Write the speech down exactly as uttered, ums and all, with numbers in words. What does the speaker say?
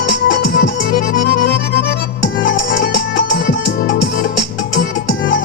(no speech)